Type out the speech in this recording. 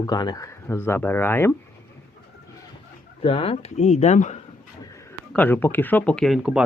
Ганих забираємо. Так, і йдемо. Кажу, поки що, поки я інкубатор.